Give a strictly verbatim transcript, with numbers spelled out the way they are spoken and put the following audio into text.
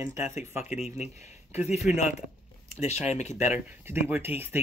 Fantastic fucking evening. Because if you're not, let's try and make it better. Today we're tasting.